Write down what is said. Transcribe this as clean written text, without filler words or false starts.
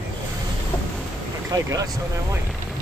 Okay guys, on our way.